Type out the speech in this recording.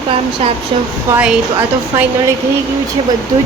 કામ, સાફ સફાઈ. તો આ તો ફાઇનલી થઈ ગયું છે બધું.